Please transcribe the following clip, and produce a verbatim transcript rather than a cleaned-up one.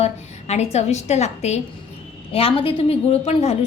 आणि चविष्ट लागते. यामध्ये तुम्ही गूळ पण घालू.